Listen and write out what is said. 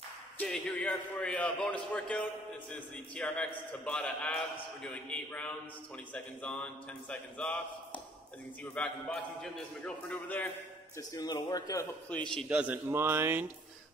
Okay, here we are for a bonus workout. This is the TRX Tabata Abs. We're doing 8 rounds, 20 seconds on, 10 seconds off. As you can see, we're back in the boxing gym. There's my girlfriend over there, just doing a little workout. Hopefully she doesn't mind.